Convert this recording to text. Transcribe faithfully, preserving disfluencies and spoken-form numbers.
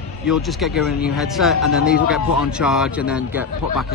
You'll just get given a new headset, and then these will get put on charge and then get put back.